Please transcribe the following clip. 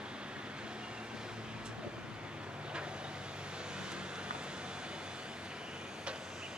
(no speech)